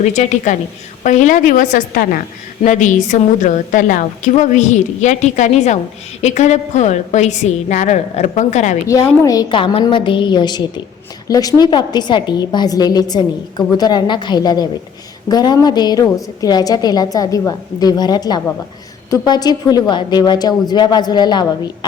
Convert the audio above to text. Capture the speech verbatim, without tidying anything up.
नोकरीच्या ठिकाणी पहिला दिवस असताना नदी, समुद्र, तलाव किंवा विहीर या ठिकाणी जाऊन एखादं फळ, पैसे, नारळ अर्पण करावे. यामुळे कामांमध्ये यश येते. लक्ष्मी प्राप्तीसाठी भाजलेले चणे कबुतरांना खायला द्यावेत. घरामध्ये रोज तिळाच्या तेलाचा दिवा देव्हाऱ्यात लावावा. तुपाची फुलवा देवाच्या उजव्या बाजूला लावावी.